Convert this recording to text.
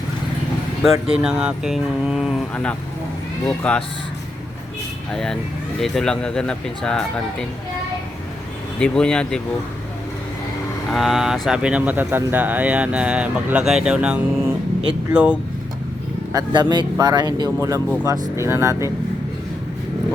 Birthday ng aking anak bukas. Ayan, dito lang gaganapin sa kantin. Dibo niya, dibo. Sabi ng matatanda, ayan, maglagay daw ng itlog at damit para hindi umulan bukas. Tingnan natin.